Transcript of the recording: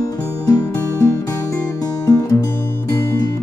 (no speech)